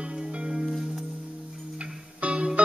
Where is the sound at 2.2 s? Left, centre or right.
Right.